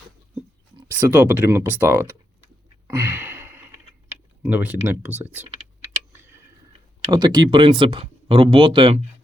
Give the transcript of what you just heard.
Після того потрібно поставити на вихідну позицію. Отакий принцип роботи.